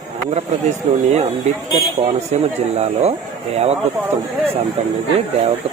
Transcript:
ఆంధ్రప్రదేశ్లోని అంబేద్కర్ కోనసీమ జిల్లాలో దేవగుప్తం సంత ఇది.